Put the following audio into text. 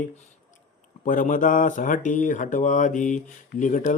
परमदास हटी हटवादी लिगट.